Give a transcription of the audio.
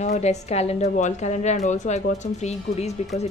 Desk calendar, wall calendar, and also I got some free goodies because it